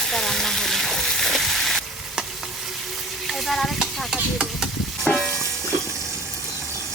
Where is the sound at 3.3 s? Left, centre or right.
Centre.